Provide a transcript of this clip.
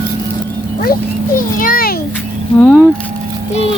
Uy, iyay.